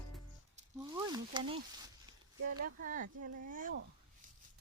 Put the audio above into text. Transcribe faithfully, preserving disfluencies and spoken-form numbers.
โอ้ยนี่จ้ะนี่ เจอแล้วค่ะ เจอแล้ว